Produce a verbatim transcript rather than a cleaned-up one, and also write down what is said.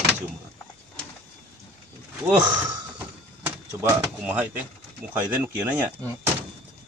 Cium. Wah. Coba kumaha teh? Muka teh nu kieu nya. Hmm.